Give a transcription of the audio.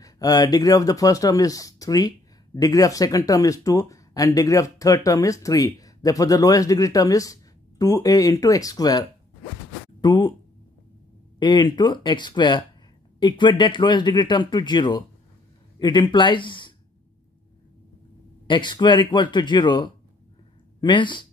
Degree of the first term is 3, degree of second term is 2, and degree of third term is 3. Therefore, the lowest degree term is 2a into x square. 2a into x square. Equate that lowest degree term to 0. It implies x square equals to 0 means